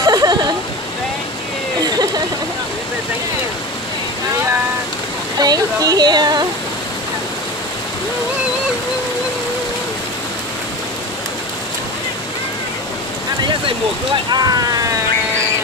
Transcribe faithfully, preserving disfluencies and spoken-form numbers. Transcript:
Thank you. Thank you. อะไรจะใส่หมวกด้วยอ่า。